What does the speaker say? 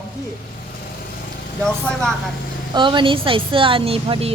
ที่ เดี๋ยวค่อยว่ากัน เออ วันนี้ใส่เสื้ออันนี้พอดี